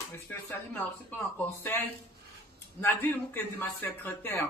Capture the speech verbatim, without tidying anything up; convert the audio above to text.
Je te salue, merci pour un conseil. Nadine Mukendi, ma secrétaire.